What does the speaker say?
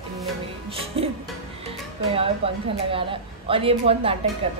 तो यहाँ पे पंखा लगा रहा है और ये बहुत नाटक कर रहा है।